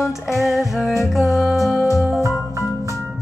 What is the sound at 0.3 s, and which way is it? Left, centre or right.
Music, centre.